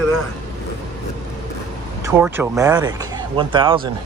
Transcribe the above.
At that. Torch-O-Matic 1000.